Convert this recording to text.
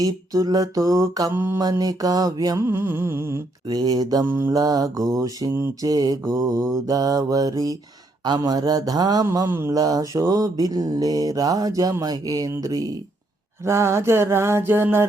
దీప్తులతో కమ్మని కావ్యం వేదంలా ఘోషించే గోదావరి, అమరధామంలా శోభిల్లే రాజమహేంద్రి. రాజరాజ.